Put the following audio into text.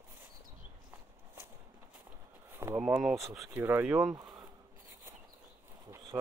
Ломоносовский район.